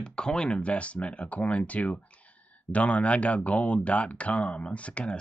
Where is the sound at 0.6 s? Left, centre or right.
Left.